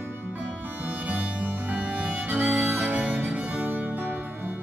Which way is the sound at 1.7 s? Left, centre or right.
Right.